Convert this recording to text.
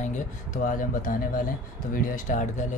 तो आज हम बताने वाले हैं, तो वीडियो स्टार्ट कर ले।